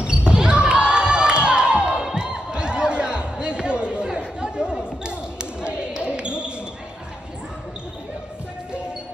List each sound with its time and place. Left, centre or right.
0.0 s basketball bounce: right
2.1 s a sound: right
4.4 s basketball bounce: right